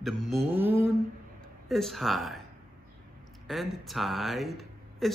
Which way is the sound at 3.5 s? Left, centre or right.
Centre.